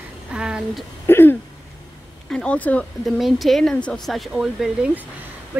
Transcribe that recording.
And also the maintenance of such old buildings. But